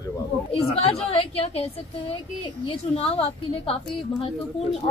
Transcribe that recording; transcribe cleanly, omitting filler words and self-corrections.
इस बार जो है क्या कह सकते हैं कि ये चुनाव आपके लिए काफी महत्वपूर्ण।